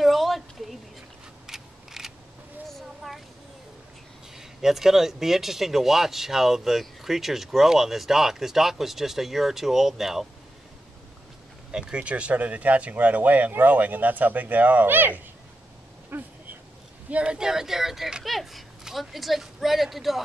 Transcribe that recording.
They're all like babies. Some are huge. Yeah, it's going to be interesting to watch how the creatures grow on this dock. This dock was just a year or two old now. And creatures started attaching right away and growing, and that's how big they are already. Yeah, right there, right there, right there. It's like right at the dock.